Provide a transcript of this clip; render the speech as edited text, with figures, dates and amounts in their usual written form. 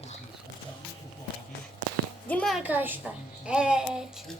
Değil mi arkadaşlar? Evet.